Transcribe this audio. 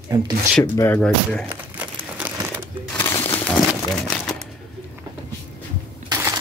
Empty chip bag right there. Oh, damn.